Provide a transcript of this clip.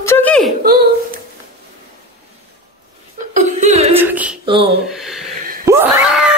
갑자기? 갑자기? 어. 와!